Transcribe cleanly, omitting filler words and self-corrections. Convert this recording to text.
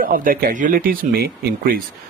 Of the casualties may increase.